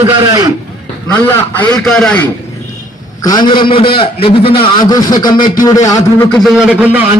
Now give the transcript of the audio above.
ായി നല്ല അയൽക്കാരായി കാഞ്ഞിരമൂട് നബിദിന ആഘോഷ കമ്മിറ്റിയുടെ ആഭിമുഖ്യത്തിൽ നടക്കുന്ന.